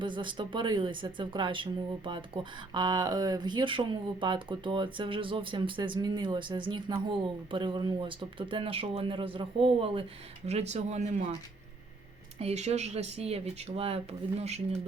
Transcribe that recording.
Застопорилися, це в кращому випадку. А в гіршому випадку, то це вже зовсім все змінилося, з ніг на голову перевернулося. Тобто те, на що вони розраховували, вже цього нема. І що ж Росія відчуває по відношенню